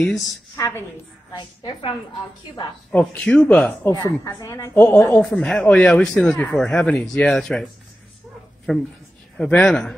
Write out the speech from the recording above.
Havanese, like they're from Cuba. Oh, Cuba. Oh, yeah, from Havana. Cuba. Oh, yeah, we've seen those before. Havanese. Yeah, that's right. From Havana.